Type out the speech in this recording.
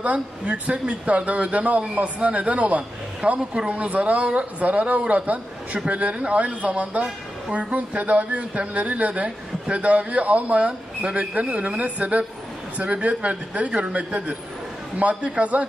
Yüksek miktarda ödeme alınmasına neden olan, kamu kurumunu zarara uğratan şüphelerin aynı zamanda uygun tedavi yöntemleriyle de tedaviyi almayan bebeklerin ölümüne sebebiyet verdikleri görülmektedir. Maddi kazanç.